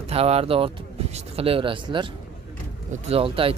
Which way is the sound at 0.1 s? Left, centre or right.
Right.